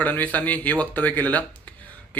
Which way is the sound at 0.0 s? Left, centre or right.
Left.